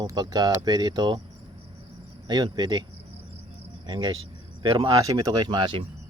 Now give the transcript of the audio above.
Pagka pwede ito. Ayun, pwede. Ayan guys. Pero maasim ito guys, maasim.